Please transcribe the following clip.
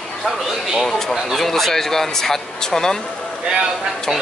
이 정도 사이즈가 한 4,000원 정도.